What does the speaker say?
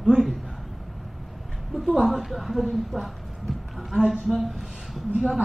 놓아야 된다. 뭐 또 한 가지 또 하나 있지만 우리가.